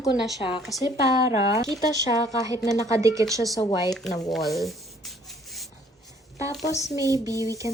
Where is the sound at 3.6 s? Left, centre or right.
Centre.